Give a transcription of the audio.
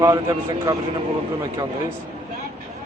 Validemizin kabrinin bulunduğu mekandayız.